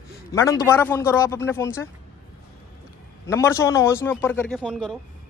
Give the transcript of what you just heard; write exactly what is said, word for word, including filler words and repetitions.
Madam दोबारा phone करो आप अपने फ़ोन से, नंबर शो ना हो इसमें, ऊपर करके फ़ोन करो।